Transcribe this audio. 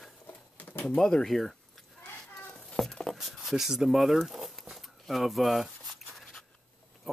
The mother here. This is the mother of